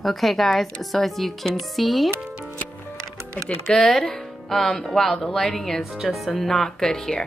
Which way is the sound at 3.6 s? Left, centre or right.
Centre.